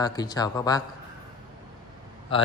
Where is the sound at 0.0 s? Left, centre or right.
Centre.